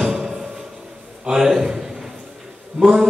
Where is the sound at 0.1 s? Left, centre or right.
Centre.